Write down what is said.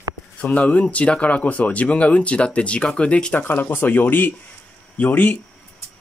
そんなうんちだからこそ、自分がうんちだって自覚できたからこそ、より、より